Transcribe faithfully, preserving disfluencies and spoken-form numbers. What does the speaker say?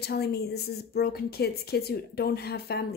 Telling me this is broken kids, kids who don't have family.